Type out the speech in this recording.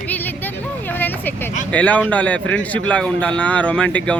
వీళ్ళిద్దరిలో ఎవరైనా సెట్ అవుతారు. ఎలా ఉండాలి? ఫ్రెండ్షిప్ లాగా ఉండాలనా, రొమాంటిక్గా?